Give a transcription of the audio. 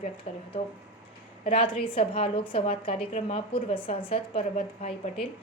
વ્યક્ત કર્યો હતો. રાત્રિ સભા લોકસંવાદ કાર્યક્રમમાં પૂર્વ સાંસદ પરબતભાઈ પટેલ.